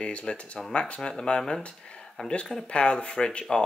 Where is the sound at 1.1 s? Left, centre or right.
Centre.